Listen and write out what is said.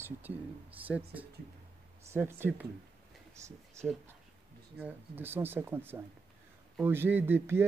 Septuple. 255. Au jet de pierre.